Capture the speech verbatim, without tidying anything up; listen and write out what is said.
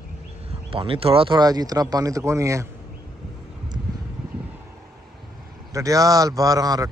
पानी थोड़ा थोड़ा है जी, इतना पानी तो कोई नहीं है। डडियाल बारह।